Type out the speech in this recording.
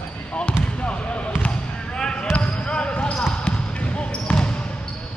好。